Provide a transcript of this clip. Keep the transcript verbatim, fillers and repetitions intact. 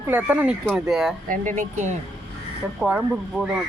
எத்தனை நிற்கும் இது? ரெண்டு நிற்கும். சரி, குழம்புக்கு போதும்.